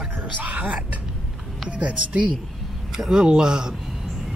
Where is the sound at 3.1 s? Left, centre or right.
Centre.